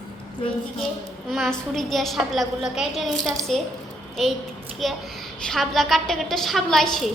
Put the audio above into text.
এইদিকে মা ছুরি দিয়ে শাপলাগুলো কেটে নিতেছে। এইদিকে শাপলা কাটতে কাটতে শাপলাই শেষ।